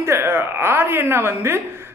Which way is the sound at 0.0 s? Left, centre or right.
Right.